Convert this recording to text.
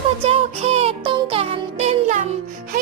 พเจ้าแค่ต้องการเต้นรำให้